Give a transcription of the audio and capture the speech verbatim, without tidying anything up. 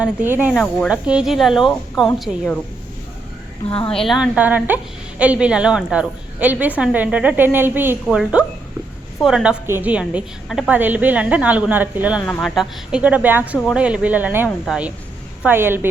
దేనైనా కూడా కేజీలలో కౌంట్ చెయ్యరు. ఎలా అంటారంటే ఎల్బీలలో అంటారు. ఎల్బీస్ అంటే ఏంటంటే ten L B equal to four and half K G అండి. అంటే పది ఎల్బీలు అంటే నాలుగున్నర కిలోలు అన్నమాట. ఇక్కడ బ్యాగ్స్ కూడా ఎల్బీలలోనే ఉంటాయి. Five L B.